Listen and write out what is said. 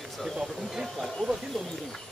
Oder Kinder unbedingt.